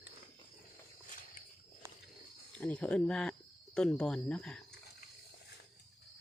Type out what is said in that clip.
อันนี้เขาเอิ้นว่าต้นบอนเนาะค่ะ